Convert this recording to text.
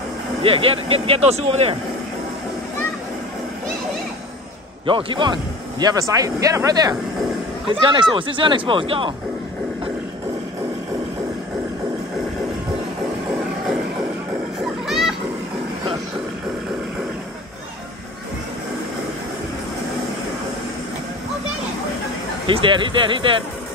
Yeah, get those two over there. Go, keep on. You have a sight? Get him right there. His gun exposed. His gun exposed. Go. He's dead. He's dead. He's dead.